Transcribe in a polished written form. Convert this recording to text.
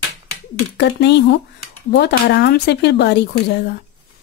दिक्कत नहीं हो, बहुत आराम से फिर बारीक हो जाएगा।